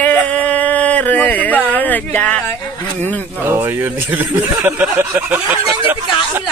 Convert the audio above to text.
Gereja. Oh, iya. Nyanyi PKI.